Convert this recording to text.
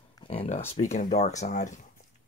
And speaking of Darkseid,